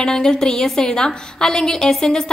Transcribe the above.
വേണമെങ്കിൽ 3s എഴുതാം, അല്ലെങ്കിൽ എസിന്റെ.